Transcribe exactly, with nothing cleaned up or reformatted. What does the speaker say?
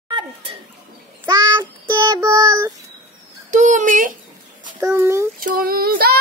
চাঁদ কেবল তুমি তুমি সুন্দর।